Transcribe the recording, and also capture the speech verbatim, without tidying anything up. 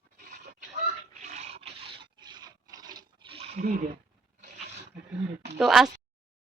তো আজ।